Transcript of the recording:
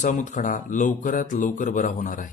मुतखडा लवकरात लवकर बरा होणार आहे.